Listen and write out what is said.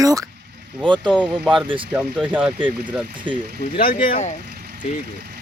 वो तो वो बाहर देश के, हम तो यहाँ के गुजरात के ही है। गुजरात के आप? ठीक है।